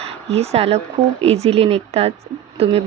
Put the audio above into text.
ही सालं खूप इझिली निघतात. तुम्ही.